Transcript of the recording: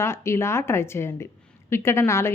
ఇలా ట్రై చేయండి. ఇక్కడ 4.